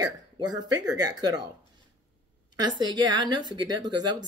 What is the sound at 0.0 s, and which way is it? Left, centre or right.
Speech, centre.